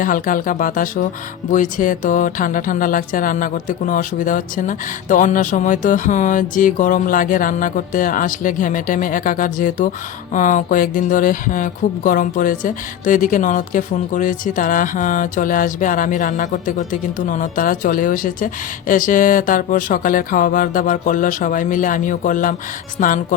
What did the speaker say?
হালকা হালকা বাতাসও বইছে, তো ঠান্ডা ঠান্ডা লাগছে, রান্না করতে কোনো অসুবিধা হচ্ছে না। তো অন্য সময় তো যে গরম লাগে রান্না করতে আসলে ঘেমে টেমে একাকার, যেহেতু কয়েকদিন ধরে খুব গরম পড়েছে। তো এদিকে ননদকে ফোন করেছি, তারা চলে আসবে। আর আমি রান্না করতে করতে কিন্তু ননদ তারা চলেও এসেছে। এসে তারপর সকালের খাওয়া দাবার করলো সবাই মিলে, আমিও করলাম, স্নান।